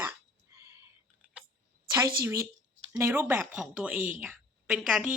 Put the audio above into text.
ใช้ชีวิตในรูปแบบของตัวเองอะเป็นการที่